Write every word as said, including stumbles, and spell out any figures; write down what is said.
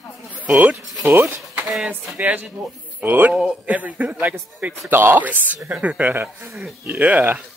Food? Food? And vegetable. Food? Oh, every like a big Dogs? Yeah.